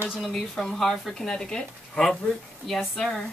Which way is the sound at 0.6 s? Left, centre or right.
Centre.